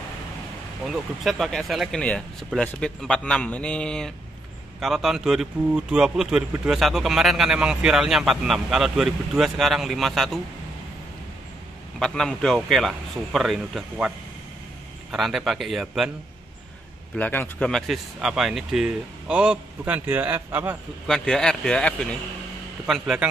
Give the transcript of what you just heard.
Untuk grup set pakai SLX ini ya, 11 speed 46. Ini kalau tahun 2020 2021 kemarin kan emang viralnya 46. Kalau 2002 sekarang 51 46 udah oke lah, super ini udah kuat. Rantai pakai Yaban. Belakang juga Maxxis apa ini di, oh bukan DHF, apa bukan DR, DHF ini. Depan belakang.